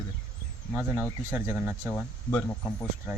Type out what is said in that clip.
माझं नाव तुषार जगन्नाथ चव्हाण. मुक्काम पोस्ट.